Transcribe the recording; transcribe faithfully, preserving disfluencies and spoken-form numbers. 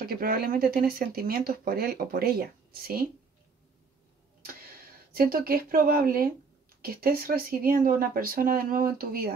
Porque probablemente tienes sentimientos por él o por ella, ¿sí? Siento que es probable que estés recibiendo a una persona de nuevo en tu vida.